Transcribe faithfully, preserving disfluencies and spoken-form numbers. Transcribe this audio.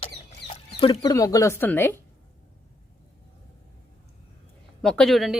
ఇప్పుడిప్పుడు మొగ్గలు వస్తున్నాయి. మొక్క చూడండి.